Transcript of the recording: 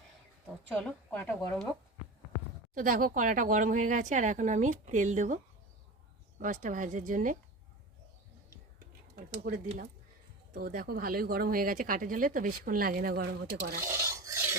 তো চলো কড়াটা গরম হোক। তো দেখো কড়াটা গরম হয়ে গেছে, আর এখন আমি তেল দেবো মাছটা ভাজার জন্যে। অল্প করে দিলাম। তো দেখো ভালোই গরম হয়ে গেছে, কাঠের জলে তো বেশিক্ষণ লাগে না গরম হতে কড়া। তো